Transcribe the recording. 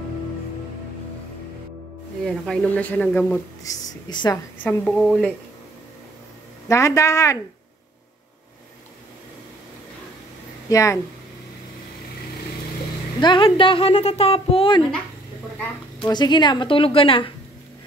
Ayan, nakainom na siya ng gamot. Isang buo uli. Dahan-dahan! Yan. Dahan-dahan natatapon. Mana? O, sige na, matulog ka na.